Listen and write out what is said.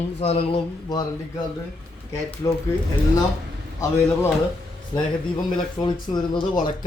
സാധനങ്ങളും warranty card, catalogue എല്ലാം available ആണ്. സ്നേഹദീപം ഇലക്ട്രോണിക്സ് വരുന്നത്.